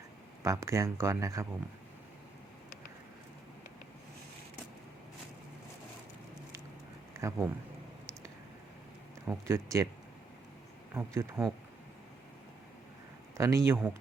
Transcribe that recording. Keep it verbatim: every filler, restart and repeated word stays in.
ปรับเครื่องก่อนนะครับผม ครับผม หกจุดเจ็ด หกจุดหก ตอนนี้อยู่